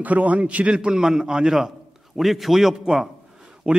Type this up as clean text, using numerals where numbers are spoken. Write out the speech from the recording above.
그러한 길일 뿐만 아니라 우리 교협과 우리